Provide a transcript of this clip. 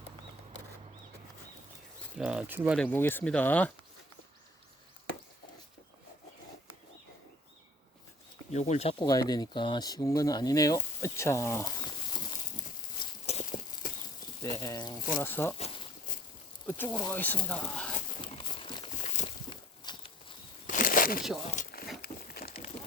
자, 출발해 보겠습니다. 요걸 잡고 가야 되니까 쉬운 건 아니네요. 으차. 뺑 돌아서 이쪽으로 가겠습니다. 으차.